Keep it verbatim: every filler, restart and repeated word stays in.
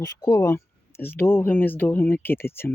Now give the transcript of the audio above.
Бускова з довгими, з довгими китицями.